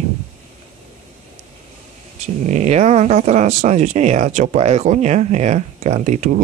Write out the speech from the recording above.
Sini ya, langkah selanjutnya ya coba elko-nya ya, ganti dulu.